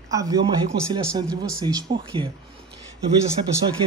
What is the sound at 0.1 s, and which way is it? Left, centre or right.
Speech, centre.